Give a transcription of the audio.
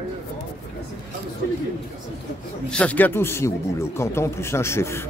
Ça se gâte aussi au boulot, quand en plus un chef.